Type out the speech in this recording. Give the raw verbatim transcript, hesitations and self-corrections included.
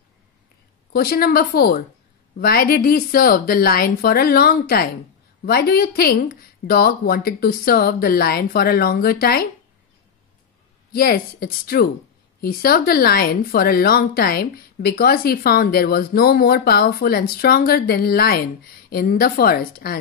Question number four. Why did he serve the lion for a long time? Why do you think dog wanted to serve the lion for a longer time? Yes, it's true. He served the lion for a long time because he found there was no more powerful and stronger than lion in the forest. And